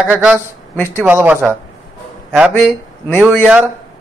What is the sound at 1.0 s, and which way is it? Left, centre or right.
A man's voice, centre.